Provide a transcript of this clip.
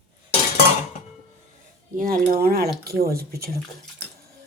ഇനി നല്ലോണം ഇളക്കി യോജിപ്പിച്ചെടുക്കുക.